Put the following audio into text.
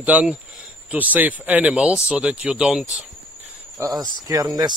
Done to save animals so that you don't scare nest.